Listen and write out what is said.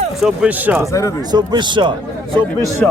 2400, 2400, 2400।